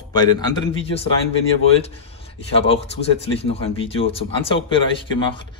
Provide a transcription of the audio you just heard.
Bei den anderen Videos rein, wenn ihr wollt. Ich habe auch zusätzlich noch ein Video zum Ansaugbereich gemacht.